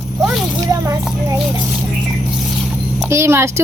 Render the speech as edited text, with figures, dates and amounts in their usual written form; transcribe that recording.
কোন গুড়া মাছ নাই। এই মাছটি।